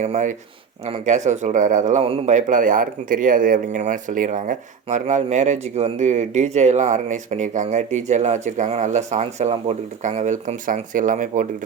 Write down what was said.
மாதிரி நம்ம கேசவ் சொல்கிறாரு. அதெல்லாம் ஒன்றும் பயப்படாத, யாருக்கும் தெரியாது அப்படிங்கிற மாதிரி சொல்லிடுறாங்க. மறுநாள் மேரேஜுக்கு வந்து டிஜே எல்லாம் ஆர்கனைஸ் பண்ணியிருக்காங்க. டிஜே எல்லாம் வச்சுருக்காங்க. நல்லா சாங்ஸ் எல்லாம் போட்டுக்கிட்டு இருக்காங்க. Welcome songs எல்லாமே போட்டுக்கிட்டு.